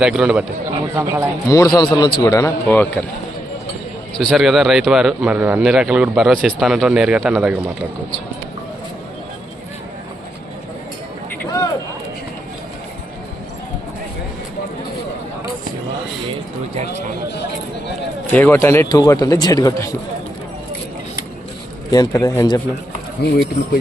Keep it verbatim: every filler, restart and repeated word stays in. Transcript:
దగ్గర ఉండి బట్టి మూడు సంవత్సరాల నుంచి కూడానా? ఓకే. చూశారు కదా రైతు వారు, మరి అన్ని రకాలు కూడా భరోసా ఇస్తానంటే నేరుగా అయితే అన్న దగ్గర మాట్లాడుకోవచ్చు. ఏ కొట్టండి, టూ కొట్టండి, జెడ్ కొట్టండి. ఏం పెద్ద ఏం చెప్పిన? ముప్పై.